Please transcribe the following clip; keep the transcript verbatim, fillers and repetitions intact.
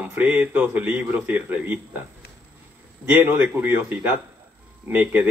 Panfletos, libros y revistas. Lleno de curiosidad, me quedé.